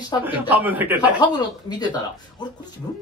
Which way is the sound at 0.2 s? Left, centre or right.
Centre.